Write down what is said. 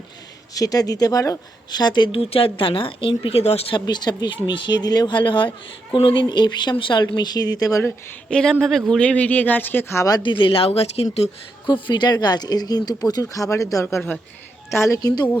সেটা দিতে পারো। সাথে 2-4 দানা NPK 10-26-26 মিশিয়ে দিলেও ভালো হয়। কোনো দিন এপসাম সল্ট মিশিয়ে দিতে পারো। এরমভাবে ঘুরিয়ে ফিরিয়ে গাছকে খাবার দিলে, লাউ গাছ কিন্তু খুব ফিডার গাছ, এর কিন্তু প্রচুর খাবারের দরকার হয়, তাহলে কিন্তু।